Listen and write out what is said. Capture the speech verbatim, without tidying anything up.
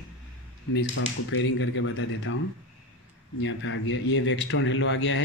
मैं इसको आपको पेयरिंग करके बता देता हूँ। यहाँ पे आ गया, ये वेक्सट्रॉन हेलो आ गया है।